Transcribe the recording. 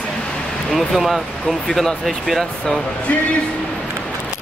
Vamos filmar como fica a nossa respiração.